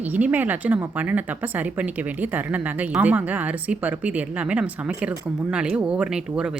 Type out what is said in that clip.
இனிமேலாச்சும் நம்ம பண்ணின தப்பை சரி பண்ணிக்க வேண்டிய தருணம் தாங்க. ஆமாங்க, அரிசி பருப்பு இது எல்லாமே நம்ம சமைக்கிறதுக்கு முன்னாலேயே ஓவர் நைட் ஊற.